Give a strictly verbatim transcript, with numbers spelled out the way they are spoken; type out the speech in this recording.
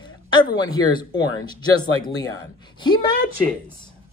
Everyone here is orange, just like Leon. He matches.